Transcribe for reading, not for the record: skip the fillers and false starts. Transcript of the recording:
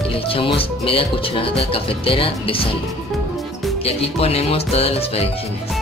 Y le echamos media cucharada cafetera de sal. Y aquí ponemos todas las berenjenas.